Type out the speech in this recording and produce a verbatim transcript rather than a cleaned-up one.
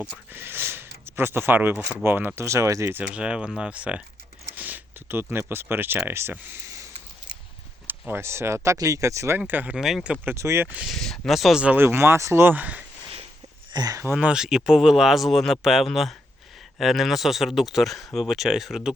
Просто фарбою пофарбована, то вже ось дивіться, вже вона все. То тут не посперечаєшся. Ось, так лійка ціленька, гарненька, працює. Насос залив масло. Воно ж і повилазило, напевно. Не в насос, в редуктор, вибачаюсь, в редуктор.